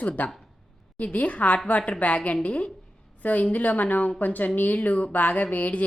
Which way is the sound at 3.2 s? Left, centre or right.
Left.